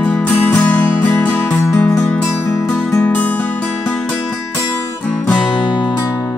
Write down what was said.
(no speech)